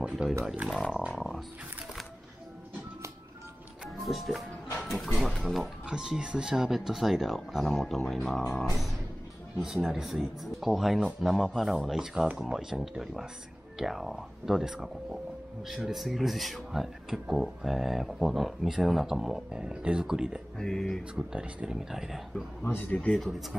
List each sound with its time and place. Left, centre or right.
0.0 s speech: centre
1.1 s a sound: centre
3.8 s music: centre
4.8 s speech: centre
9.6 s speech: centre
20.5 s speech: centre
21.1 s speech: centre
22.6 s speech: left